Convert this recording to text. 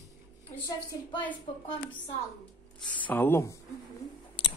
Ще в Сільпо є попкорн з салом. З салом?